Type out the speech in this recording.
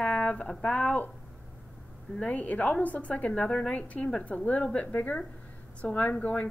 Have about 9, it almost looks like another 19, but it's a little bit bigger. So I'm going